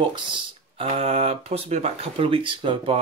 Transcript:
Box possibly about a couple of weeks ago by